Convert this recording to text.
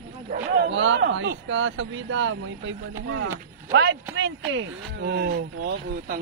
Wah, ayos ka sa bida. May 5 ano ka. 520. Oh. Oh, putang.